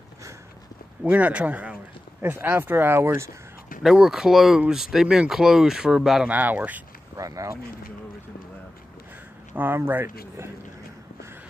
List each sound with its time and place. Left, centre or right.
1.0 s speech: right
3.8 s speech: centre
6.2 s speech: right
7.2 s speech: right
9.6 s speech: right